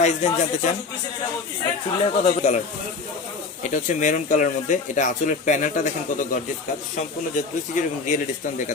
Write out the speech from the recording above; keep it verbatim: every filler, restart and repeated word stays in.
Price range জানতে চান। আর চিল্লার কথা কালার, এটা হচ্ছে মেরুন কালারের মধ্যে। এটা আঁচলের প্যানেলটা দেখেন কত গর্জিয়াস কাজ, সম্পূর্ণ জারদৌসি এবং রিয়েল স্টোন দেখা।